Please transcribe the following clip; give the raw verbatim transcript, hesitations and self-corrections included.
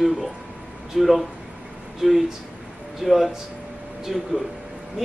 じゅうご、じゅうろく、じゅういち、じゅうはち、じゅうきゅう。